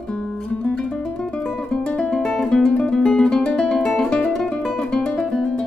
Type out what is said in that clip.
(no speech)